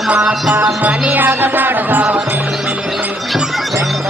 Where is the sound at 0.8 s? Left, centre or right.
Right.